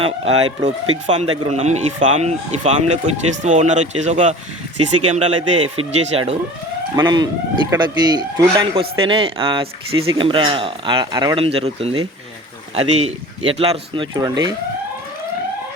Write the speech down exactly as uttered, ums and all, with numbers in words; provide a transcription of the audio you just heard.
ఆ, ఇప్పుడు Pig form దగ్గర ఉన్నాం. ఈ ఫామ్ ఈ ఫామ్లోకి వచ్చేసి ఓనర్ వచ్చేసి ఒక సీసీ కెమెరాలు అయితే ఫిట్ చేశాడు. మనం ఇక్కడికి చూడడానికి వస్తేనే ఆ సీసీ కెమెరా అ- అరవడం జరుగుతుంది. అది ఎట్లా అరుస్తుందో చూడండి.